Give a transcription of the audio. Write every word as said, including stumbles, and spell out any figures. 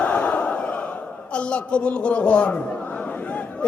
আল্লাহ কবুল করো আমি।